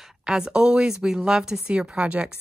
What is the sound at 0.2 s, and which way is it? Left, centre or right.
A woman's voice, centre.